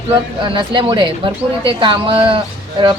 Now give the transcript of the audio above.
Network नसल्यामुळे भरपूर इथे कामं.